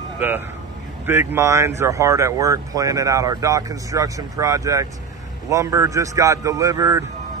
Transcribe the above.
The big minds are hard at work planning out our dock construction project. Lumber just got delivered.